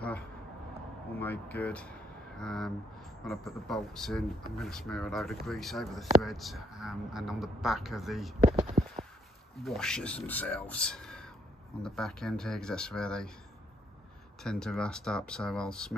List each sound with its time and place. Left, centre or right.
1.2 s speech: centre
8.8 s clip-clop: right
9.6 s speech: centre
14.4 s speech: centre